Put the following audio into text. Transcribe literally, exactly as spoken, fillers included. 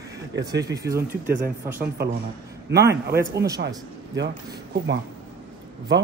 Jetzt höre ich mich wie so ein Typ, der seinen Verstand verloren hat. Nein, aber jetzt ohne Scheiß. Ja, guck mal. Warum